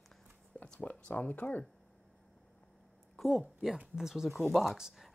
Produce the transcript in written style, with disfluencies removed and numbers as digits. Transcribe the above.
That's what was on the card. Cool. Yeah, this was a cool box.